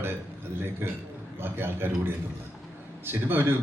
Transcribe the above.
അതിലേക്ക് ബാക്കി ആൾക്കാർ കൂടി എത്തുന്നത്. സിനിമ ഒരു